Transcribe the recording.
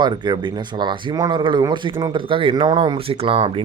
இருக்குது அப்படின்னு சொல்லலாம். சீமான் அவர்களை விமர்சிக்கணுன்றதுக்காக என்ன வேணால் விமர்சிக்கலாம் அப்படின்னு.